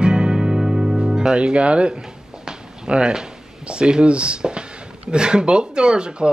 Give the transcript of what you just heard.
All right, you got it? All right, see who's... Both doors are closed.